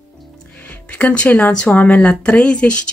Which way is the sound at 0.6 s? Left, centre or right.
Centre.